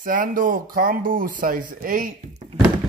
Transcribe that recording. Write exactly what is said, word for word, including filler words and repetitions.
Sandal Kombu size eight.